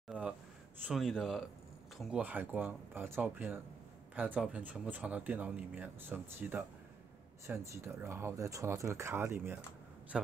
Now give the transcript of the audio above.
顺利的通过海关，把拍的照片全部传到电脑里面，手机的、相机的，然后再存到这个卡里面。再。